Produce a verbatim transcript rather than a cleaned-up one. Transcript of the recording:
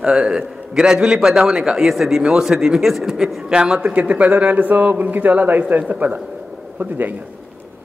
Gradually पैदा होने का, ये सदी में, वो सदी में, ये सदी में, क़यामत तक कितने पैदा होने वाले सब उनकी औलाद आहिस्ता आहिस्ता पैदा होती जाएंगे।